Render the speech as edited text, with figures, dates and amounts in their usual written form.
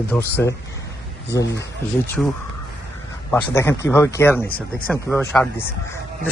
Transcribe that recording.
ধরছে যে লিচু বাসা, দেখেন কিভাবে কেয়ার নিছে, দেখছেন কিভাবে সার দিছে। এটা।